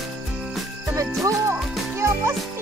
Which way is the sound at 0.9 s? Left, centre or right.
Right.